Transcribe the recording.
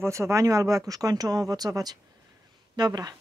Owocowaniu, albo jak już kończą owocować. Dobra.